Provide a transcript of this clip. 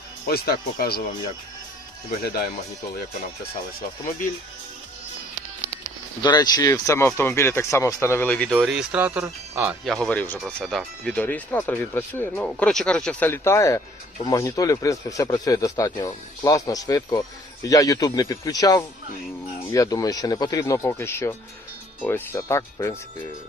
Ось так покажу вам, як виглядає магнітола, як вона вписалась в автомобіль. До речі, в цьому автомобілі так само встановили відеореєстратор. А, я говорив вже про це, да. Відеореєстратор, він працює. Ну, коротше кажучи, все літає. По магнітолі, в принципі, все працює достатньо класно, швидко. Я YouTube не підключав, я думаю, що не потрібно поки що. Ось, а так, в принципі,